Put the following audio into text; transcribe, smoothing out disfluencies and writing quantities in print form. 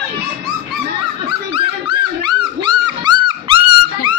मैं अपनी गेम खेल रही हूँ।